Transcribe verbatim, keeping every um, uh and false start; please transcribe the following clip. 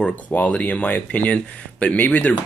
Quality in my opinion, but maybe they're